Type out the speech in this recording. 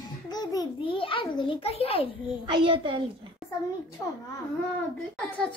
गे दीदी आबि गेली, कहिया एलही? आइए तऽ एलियै। सब नीक छौ ना? हाँ अच्छा।